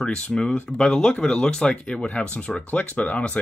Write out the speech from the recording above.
Pretty smooth. By the look of it, it looks like it would have some sort of clicks, but honestly,